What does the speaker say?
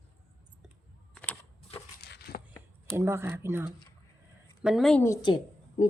เห็นบ่ค่ะพี่น้อง มันไม่มี7มี